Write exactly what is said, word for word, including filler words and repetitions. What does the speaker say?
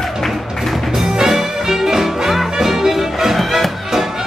(no speech)